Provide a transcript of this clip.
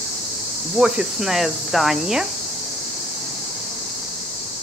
В офисное здание.